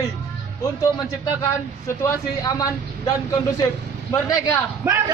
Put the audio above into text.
Untuk menciptakan situasi aman dan kondusif. Merdeka!